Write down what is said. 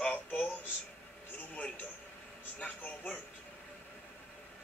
Golf balls through the window. It's not gonna work.